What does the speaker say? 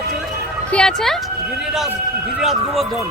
কি আছে? গিরিরাজ গোবর্ধন।